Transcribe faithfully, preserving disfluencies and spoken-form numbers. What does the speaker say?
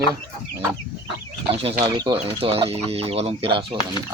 Ayan. Ang sinasabi ko, ito ay walong piraso.